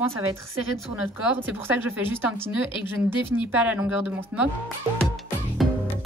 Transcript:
Ça va être serré sur notre corps. C'est pour ça que je fais juste un petit nœud et que je ne définis pas la longueur de mon smock.